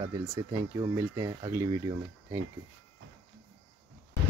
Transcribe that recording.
दिल से thank you. मिलते हैं अगली वीडियो में। Thank you.